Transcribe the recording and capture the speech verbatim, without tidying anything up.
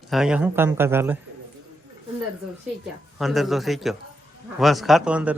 અહીંયા શું કામકાજ હાલે? અંદર જો શેક્યા. અંદર તો શીખ્યો, વાંસ ખાતો અંદર.